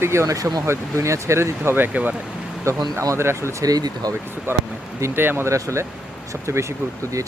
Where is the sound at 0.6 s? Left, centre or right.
Right; by 2.1 s centre.